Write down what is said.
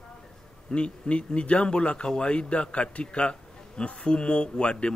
Ni jambo la kawaida katika mfumo wa.